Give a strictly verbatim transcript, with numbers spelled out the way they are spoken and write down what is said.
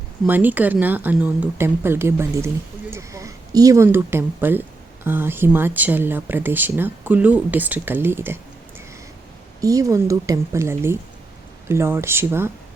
ಮಣಿಕರ್ಣ ಅನ್ನೋ ಒಂದು ಟೆಂಪಲ್ಗೆ ಬಂದಿದ್ದೀನಿ. ಈ ಒಂದು ಟೆಂಪಲ್ ಹಿಮಾಚಲ್ ಪ್ರದೇಶಿನ ಕುಲು ಡಿಸ್ಟ್ರಿಕ್ಕಲ್ಲಿ ಇದೆ. ಈ ಒಂದು ಟೆಂಪಲಲ್ಲಿ ಲಾರ್ಡ್ ಶಿವ.